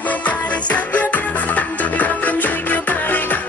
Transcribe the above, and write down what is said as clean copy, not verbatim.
Nobody stop your dancing, do your rock and shake your body.